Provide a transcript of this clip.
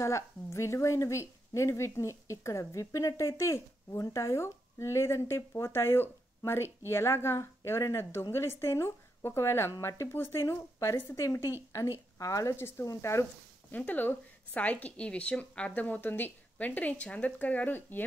చాలా విలువైనవి. నేను వీటిని ఇక్కడ విప్పినట్టయితే ఉంటాయో లేదంటే పోతాయో, మరి ఎలాగా, ఎవరైనా దొంగిలిస్తేను ఒకవేళ మట్టి పూస్తేను పరిస్థితి ఏమిటి అని ఆలోచిస్తూ ఉంటారు. ఇంతలో సాయికి ఈ విషయం అర్థమవుతుంది. వెంటనే చాందోర్కర్ గారు.